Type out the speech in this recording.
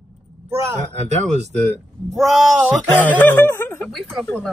Bruh. That was the bro. Chicago. We finna pull up.